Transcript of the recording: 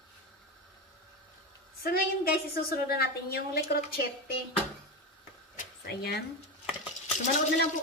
So ngayon guys, isusunod na natin yung Le Crocette. So ayan. So manood na lang po.